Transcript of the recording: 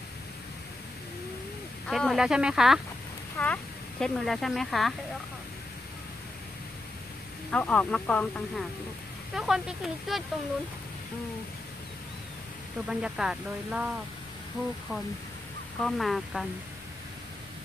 เช็ดมือแล้วใช่ไหมคะ คะ เช็ดมือแล้วใช่ไหมคะ เสร็จแล้วค่ะ เอาออกมากองต่างหากลูก มีคนปิกนิกด้วยตรงนู้น ดูบรรยากาศโดยรอบผู้คนก็มากัน